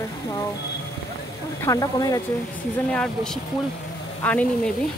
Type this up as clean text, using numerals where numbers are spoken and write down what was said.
Wow, ঠান্ডা কমে গেছে, সিজনে আর বেশি ফুল আনেনি মেবি।